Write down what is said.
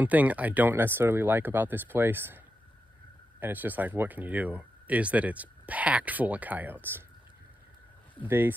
One thing I don't necessarily like about this place, and it's just like, what can you do, is that it's packed full of coyotes. They